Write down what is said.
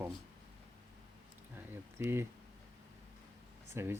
ผม FC ใส่วิ